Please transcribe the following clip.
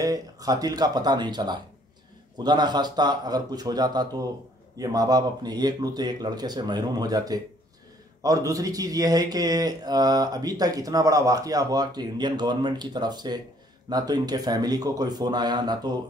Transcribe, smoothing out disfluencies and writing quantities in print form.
कातिल का पता नहीं चला है। खुदा ना खास्ता अगर कुछ हो जाता तो ये माँ बाप अपने एक लौते एक लड़के से महरूम हो जाते। और दूसरी चीज़ ये है कि अभी तक इतना बड़ा वाक़या हुआ कि इंडियन गवर्नमेंट की तरफ से ना तो इनके फैमिली को कोई फ़ोन आया, ना तो।